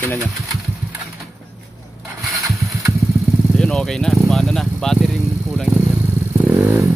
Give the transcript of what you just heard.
Tingnan nyo. Ayun, okay na. Kumana na. Battery kulang yun.